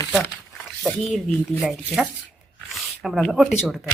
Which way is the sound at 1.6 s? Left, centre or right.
Centre.